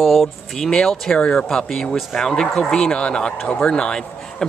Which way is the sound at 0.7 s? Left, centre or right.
Centre.